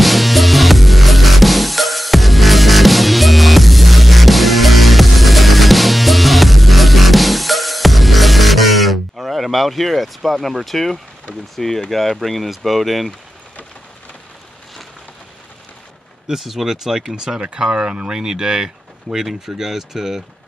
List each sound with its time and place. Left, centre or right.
0.0 s music: centre
9.3 s speech: centre
16.3 s speech: centre; by 17.8 s right
17.8 s speech: right
18.1 s speech: right
19.1 s speech: centre